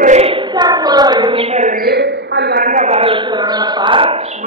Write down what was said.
त्या पोराला घेऊन येणार आणि लंगा बाहेर.